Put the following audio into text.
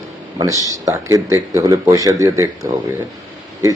মানে তাকে দেখতে হলে পয়সা দিয়ে দেখতে হবে। এই।